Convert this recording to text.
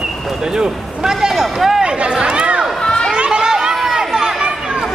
Go, Daniel. Come on, Daniel.